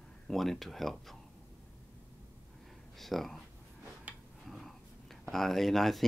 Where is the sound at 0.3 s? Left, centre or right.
Centre.